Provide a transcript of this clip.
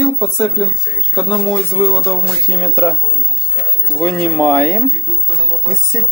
Подцеплен к одному из выводов мультиметра. Вынимаем из сети.